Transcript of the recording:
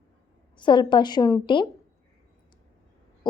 ಸ್ವಲ್ಪ ಶುಂಠಿ.